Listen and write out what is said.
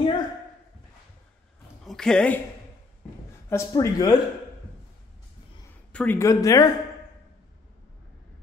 Here. Okay, that's pretty good. Pretty good there.